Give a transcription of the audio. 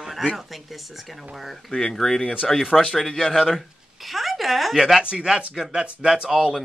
I don't think this is going to work. The ingredients. Are you frustrated yet, Heather? Kinda. Yeah, that's good. That's all in.